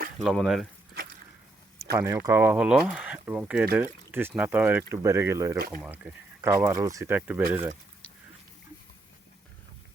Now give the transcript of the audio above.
লবণের পানিও খাওয়া হলো এবং কি এদের তৃষ্ণাটাও একটু বেড়ে গেল, এরকম আর কি, খাওয়ার রুচিটা একটু বেড়ে যায়।